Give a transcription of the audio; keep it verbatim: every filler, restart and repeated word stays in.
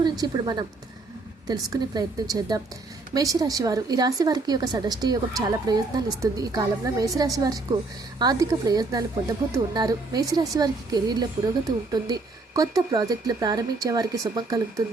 గురించి ఇప్పుడు మనం తెలుసుకునే ప్రయత్నం చేద్దాం. మేషరాశి వారు, ఈ రాశి వారికి ఒక షడష్టి యోగం చాలా ప్రయోజనాలు ఇస్తుంది. ఈ కాలంలో మేషరాశి వారికి ఆర్థిక ప్రయోజనాలు పొందబోతూ ఉన్నారు. మేషరాశి వారికి కెరీర్లో పురోగతి ఉంటుంది. కొత్త ప్రాజెక్టులు ప్రారంభించే వారికి శుభం కలుగుతుంది.